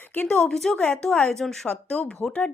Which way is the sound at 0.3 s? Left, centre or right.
Left.